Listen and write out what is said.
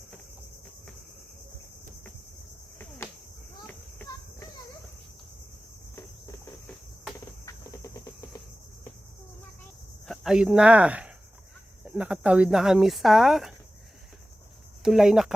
Ayun na. Nakatawid na kami sa tulay na.